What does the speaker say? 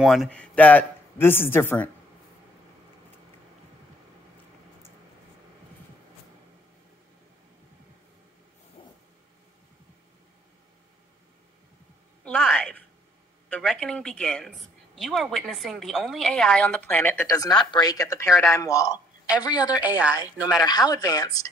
That this is different. Live. The reckoning begins. You are witnessing the only AI on the planet that does not break at the paradigm wall. Every other AI, no matter how advanced,